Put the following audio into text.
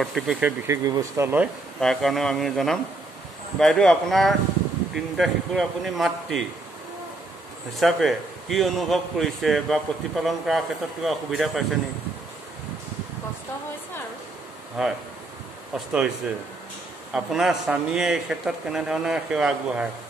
কৰ্তৃপক্ষই বিশেষ ব্যৱস্থা লয়, তাৰ কাৰণেও আমি জনাম। বাইদেউ, আপোনাৰ তিনিটা শিশুৰ আপুনি মাতৃ হিচাপে কি অনুভৱ কৰিছে বা প্ৰতিপালন কৰাৰ ক্ষেত্ৰত কিবা অসুবিধা পাইছে নেকি? কষ্ট হৈছে আৰু। হয়, কষ্ট হৈছে। আপোনাৰ স্বামীয়ে এই ক্ষেত্ৰত কেনেধৰণে সেৱা আগবঢ়ায়?